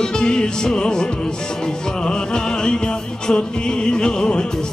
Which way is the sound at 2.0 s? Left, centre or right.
Centre.